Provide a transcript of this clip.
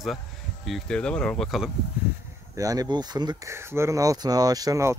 Büyükleri de var ama bakalım. Yani bu fındıkların altına, ağaçların altına.